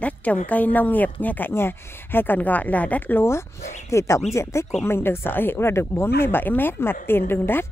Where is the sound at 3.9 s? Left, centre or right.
Left.